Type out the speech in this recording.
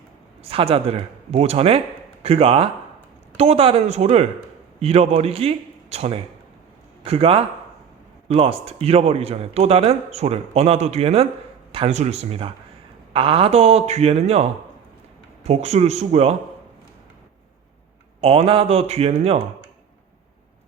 사자들을. 뭐 전에? 그가 또 다른 소를 잃어버리기 전에. 그가 lost, 잃어버리기 전에 또 다른 소를. another 뒤에는 단수를 씁니다. other 뒤에는요 복수를 쓰고요. another 뒤에는요.